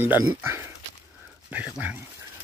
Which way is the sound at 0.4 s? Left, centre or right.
Centre.